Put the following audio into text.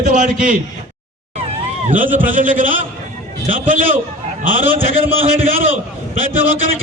వాడికి ఈరోజు ప్రజల దగ్గర డబ్బులు లేవు. ఆ రోజు జగన్మోహన్ రెడ్డి గారు ప్రతి ఒక్కరికి.